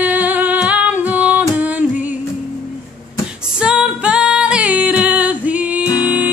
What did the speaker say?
I'm gonna need somebody to lean.